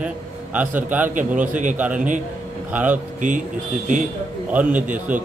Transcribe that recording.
आज सरकार के भरोसे के कारण ही भारत की स्थिति अन्य देशों।